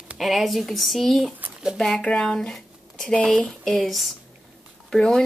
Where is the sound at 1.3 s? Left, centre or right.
Right.